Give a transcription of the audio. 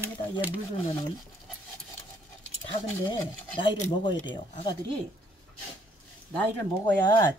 얘 물들면은 다 근데 나이를 먹어야 돼요. 아가들이 나이를 먹어야.